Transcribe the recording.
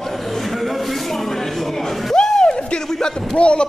Woo! Let's get it. We about to brawl up.